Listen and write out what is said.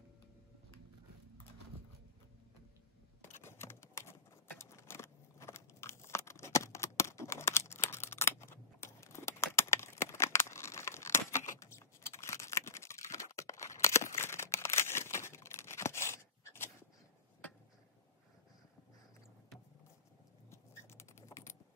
(no speech)